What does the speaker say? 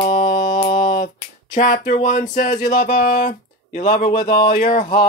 Chapter 1 says you love her. You love her with all your heart.